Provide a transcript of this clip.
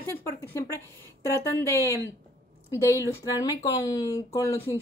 Porque siempre tratan de ilustrarme con los